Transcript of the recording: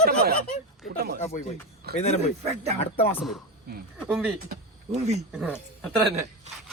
പോയി പോയി, വൈകുന്നേരം പോയി, അടുത്ത മാസം വരും. ഉമ്പി. അത്ര തന്നെ.